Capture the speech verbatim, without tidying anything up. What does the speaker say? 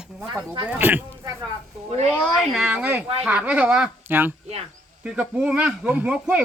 มาปลาดุกเลย โอ้ยนางเอ้ยขาดไว้เถอะวะ ยัง ติดกระปูไหมลมหัวคุ้ย